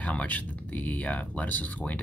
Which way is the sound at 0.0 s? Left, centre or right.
Left.